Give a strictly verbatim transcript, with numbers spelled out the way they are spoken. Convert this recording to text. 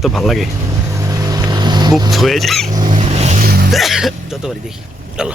তো ভালো লাগে, বুক হয়ে যায় যতবারই দেখি।